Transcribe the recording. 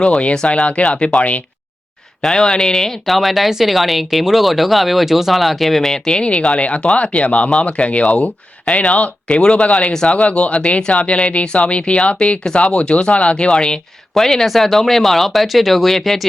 တို့ကိုရင်ဆိုင်လာခဲ့တာဖြစ်ပါတယ်။လိုင်ယွန်အနေနဲ့တောင်ပံတိုက်စစ်တွေကနေဂိမ်းမှုတို့ကိုဒုက္ခပေးဖို့ကြိုးစားလာခဲ့ပေမဲ့တင်းနီတွေကလည်းအသွားအပြန်မှာအမားမခံခဲ့ပါဘူး။အဲဒီနောက်ဂိမ်းမှုတို့ဘက်ကလည်းကစားကွက်ကိုအသေးချာပြန်လဲတည်ဆောက်ပြီးဖိအားပေးကစားဖို့ကြိုးစားလာခဲ့ပါတယ်။ပွဲချိန်23မိနစ်မှာတော့ Patrick Dorgu ရဲ့ဖျက်